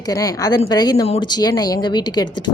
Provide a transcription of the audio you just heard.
அதன் பிறகு இந்த முடிச்சியை நான் எங்கள் வீட்டுக்கு எடுத்துகிட்டு.